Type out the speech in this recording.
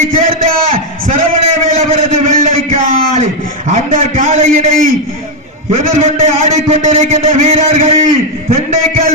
சேர்ந்த சரவணவேல் அவரது வெள்ளை காளை. அந்த காளையினை எதிர்கொண்டு ஆடிக்கொண்டிருக்கின்ற வீரர்கள் திண்டுக்கல்.